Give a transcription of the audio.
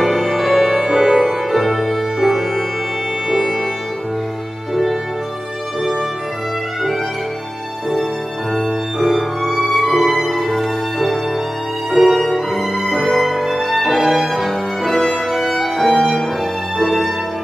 (no speech)